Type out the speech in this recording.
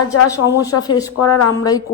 যা সমস্যা ফেস করার আমরাই।